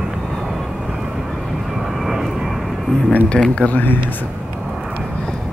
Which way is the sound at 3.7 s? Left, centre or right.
Left.